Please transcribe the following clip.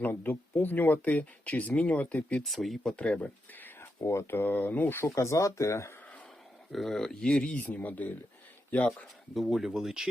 Доповнювати чи змінювати під свої потреби. От, ну, що казати, є різні моделі, як доволі величезні.